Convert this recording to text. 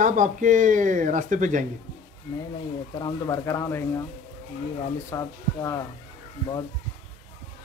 आप आपके रास्ते पे जाएंगे? नहीं, एहतराम तो बरकरार रहेगा। ये वालिद साहब का बहुत।